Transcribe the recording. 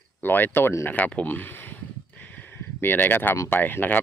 100ต้นนะครับ ผม มีอะไรก็ทำไปนะครับ